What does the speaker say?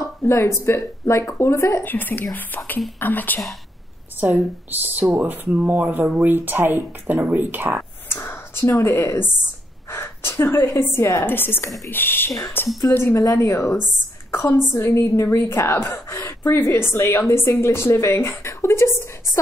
Loads, but like all of it? I think you're a fucking amateur. So sort of more of a retake than a recap. Do you know what it is? Do you know what it is? Yeah. This is going to be shit. Bloody millennials. Constantly needing a recap. Previously on This English Living. Well, they just